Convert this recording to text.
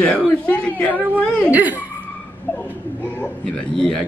Oh, she got away. He's like, yeah, I